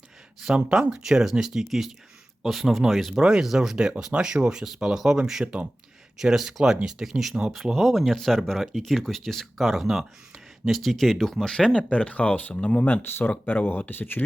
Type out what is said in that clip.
Сам танк через нестійкість основної зброї завжди оснащувався спалаховим щитом. Через складність технічного обслуговування Цербера і кількості скарг на нестійкий дух машини перед хаосом на момент 41-го.